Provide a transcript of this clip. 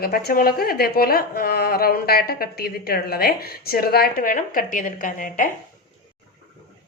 പച്ചമുളക് ഇതേപോലെ റൗണ്ടായിട്ട് കട്ട് ചെയ്തിട്ടുള്ളത്, ചെറുതായിട്ട് വേണം കട്ട് ചെയ്തെടുക്കാനായിട്ട്.